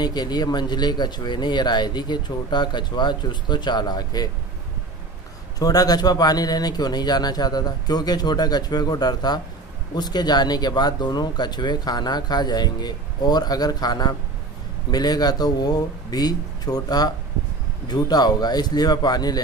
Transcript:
के लिए मंझले कछुए ने यह राय दी कि छोटा कछुआ चुस्त चालाक है। छोटा कछुआ पानी लेने क्यों नहीं जाना चाहता था? क्योंकि छोटा कछुए को डर था उसके जाने के बाद दोनों कछुए खाना खा जाएंगे और अगर खाना मिलेगा तो वो भी छोटा झूठा होगा, इसलिए वह पानी।